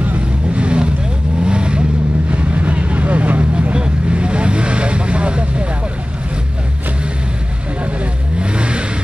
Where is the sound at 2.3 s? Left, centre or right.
Right.